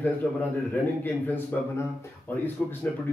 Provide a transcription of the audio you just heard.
Influence में बना, rennin के इन्फ्लुएंस में बना। और इसको किसने प्रोड्यूस?